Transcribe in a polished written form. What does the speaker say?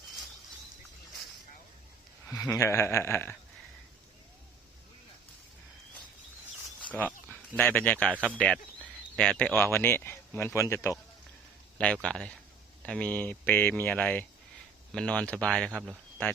ก็ได้บรรยากาศครับแดด แดดไปออกวันนี้ เหมือนฝนจะตก ได้โอกาสเลย ถ้ามีเปมีอะไร มันนอนสบายเลยครับดูใต้